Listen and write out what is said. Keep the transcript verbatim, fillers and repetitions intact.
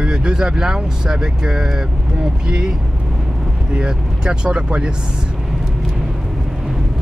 Deux ambulances avec euh, pompiers et euh, quatre chars de police.